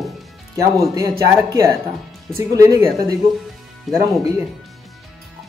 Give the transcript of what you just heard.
क्या बोलते हैं, चाय रख के आया था, उसी को लेने गया था। देखो गर्म हो गई है।